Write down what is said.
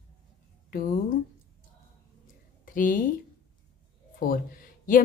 2 3 4। ये।